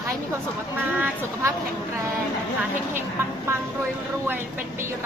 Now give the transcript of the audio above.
ให้มีความสุขมากๆ สุขภาพแข็งแรงนะคะเฮงๆ ปังๆ รวยๆ เป็นปี